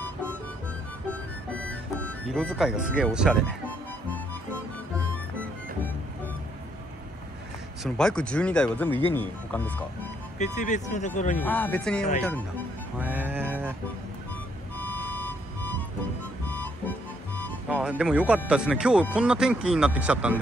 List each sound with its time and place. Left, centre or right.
1.7 s speech: centre
7.8 s speech: centre
10.4 s speech: left
11.3 s speech: centre
13.0 s music: centre
14.8 s music: centre
18.4 s speech: centre